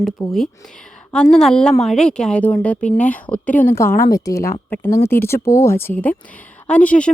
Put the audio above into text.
പോയി. അന്ന് നല്ല മഴയൊക്കെ ആയതുകൊണ്ട് പിന്നെ ഒത്തിരി ഒന്നും കാണാൻ പറ്റിയില്ല. പെട്ടെന്നങ്ങ് തിരിച്ച് പോവുകയാണ് ചെയ്തത്. അതിനുശേഷം.